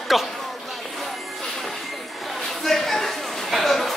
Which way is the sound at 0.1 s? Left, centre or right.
Centre.